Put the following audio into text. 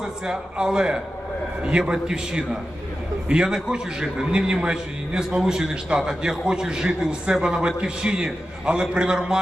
Але є батьківщина. І я не хочу жити ні в Німеччині, ні в Сполучених Штатах. Я хочу жити у себе на батьківщині, але при нормальній.